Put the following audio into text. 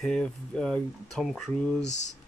Tom Cruise.